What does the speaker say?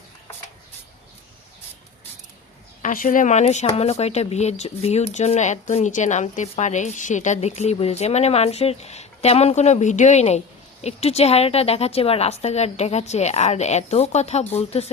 আসলে মানুষ সামান্য কয়েকটা ভিউর জন্য এত নিচে নামতে পারে সেটা দেখলেই বোঝা যায়। মানে মানুষের তেমন কোনো ভিডিওই নেই, একটু চেহারাটা দেখাচ্ছে বা রাস্তাঘাট দেখাচ্ছে আর এত কথা বলতেছে।